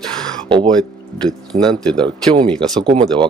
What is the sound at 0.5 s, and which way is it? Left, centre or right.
Speech, centre.